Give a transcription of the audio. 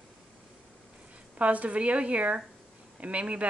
Pause the video here and meet me back.